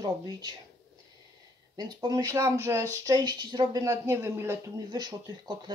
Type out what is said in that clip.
Zrobić. Więc pomyślałam, że z części zrobię, nawet nie wiem, ile tu mi wyszło tych kotletów.